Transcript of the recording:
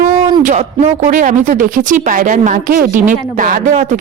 যত্ন করে আমি তো দেখেছি পায়রার মাকে ডিমের তা দেওয়া থেকে।